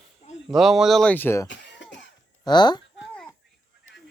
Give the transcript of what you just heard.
দাদা, মজা লাগছে? হ্যাঁ।